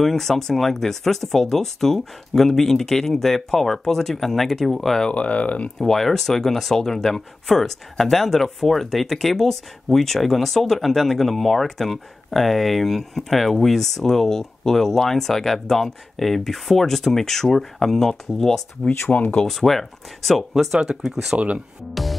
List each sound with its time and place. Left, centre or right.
0.0 s speech: centre
5.1 s speech: left
5.8 s speech: centre
19.0 s speech: left
19.4 s speech: centre
20.5 s speech: centre
21.4 s speech: right